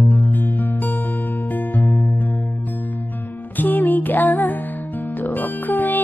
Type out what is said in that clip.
君が遠く。